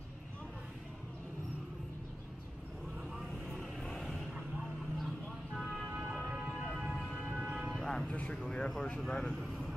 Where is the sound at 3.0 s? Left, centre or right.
Centre.